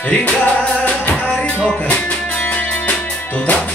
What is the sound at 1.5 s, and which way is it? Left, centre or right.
Music, left.